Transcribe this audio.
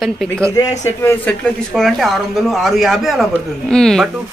మీకు ఇదే సెట్ లో తీసుకోవాలంటే 600, 650 అలా పడుతుంది. బట్.